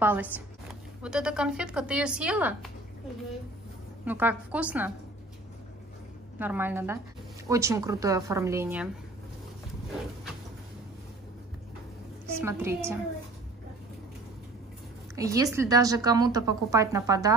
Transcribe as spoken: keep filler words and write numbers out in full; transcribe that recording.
Попалась. Вот эта конфетка, ты ее съела? Угу. Ну как, вкусно? Нормально, да? Очень крутое оформление. Смотрите. Если даже кому-то покупать на подарок,